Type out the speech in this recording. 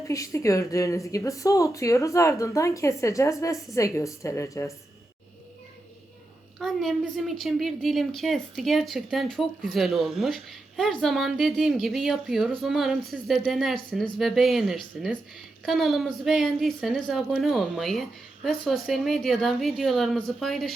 Pişti gördüğünüz gibi, soğutuyoruz, ardından keseceğiz ve size göstereceğiz. Annem bizim için bir dilim kesti. Gerçekten çok güzel olmuş. Her zaman dediğim gibi yapıyoruz. Umarım siz de denersiniz ve beğenirsiniz. Kanalımızı beğendiyseniz abone olmayı ve sosyal medyadan videolarımızı paylaşmayı